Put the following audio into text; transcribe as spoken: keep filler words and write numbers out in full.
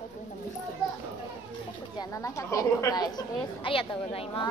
こちらななひゃくえんのお返しです。ありがとうございます。